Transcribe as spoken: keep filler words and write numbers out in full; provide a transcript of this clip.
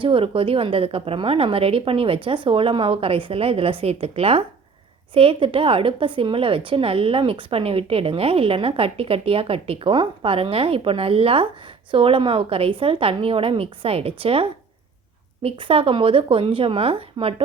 ஒரு கொதி வந்ததுக்கப்புறமா நம்ம ரெடி பண்ணி வச்ச சோள மாவு கரைசலை இதில் சேர்த்துக்கலாம். சேர்த்துட்டு அடுப்பை சிம்மில் வச்சு நல்லா மிக்ஸ் பண்ணி விட்டு எடுங்க. இல்லைன்னா கட்டி கட்டியாக கட்டிக்கும். பாருங்கள், இப்போ நல்லா சோள மாவு கரைசல் தண்ணியோட மிக்ஸ் ஆகிடுச்சு. மிக்ஸ் ஆகும்போது கொஞ்சமாக மட்டும்.